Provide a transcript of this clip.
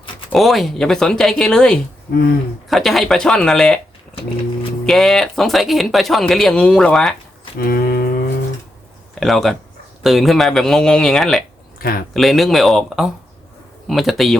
โอ้ย อย่าไปสนใจแกเลย อืม เขาจะให้ปลาช่อนนั่นแหละ อืม แกสงสัยแกเห็นปลาช่อนก็เรียกงูแล้ววะ อืม เราก็ตื่นขึ้นมาแบบงงๆอย่างนั้นแหละ ครับ เลยนึกไม่ออก เอ้า มันจะตี